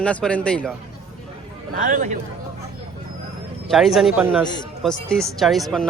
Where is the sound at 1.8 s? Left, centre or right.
Right.